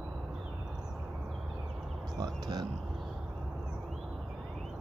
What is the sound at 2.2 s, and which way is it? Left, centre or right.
Speech, right.